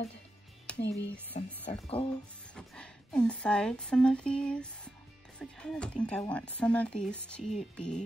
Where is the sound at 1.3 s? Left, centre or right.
Left.